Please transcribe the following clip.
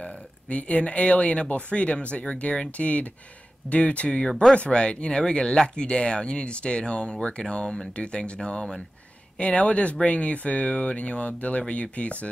The inalienable freedoms that you're guaranteed due to your birthright, you know, we're going to lock you down. You need to stay at home and work at home and do things at home. And, you know, we'll just bring you food and we'll deliver you pizza.